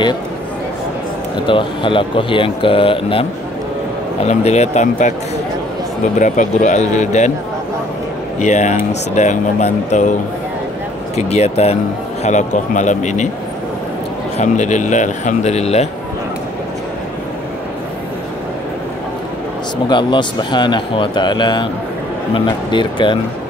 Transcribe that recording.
Atau halaqah yang ke-6. Alhamdulillah tampak beberapa guru Al-Wildan yang sedang memantau kegiatan halaqah malam ini. Alhamdulillah, alhamdulillah. Semoga Allah Subhanahu wa taala menakdirkan.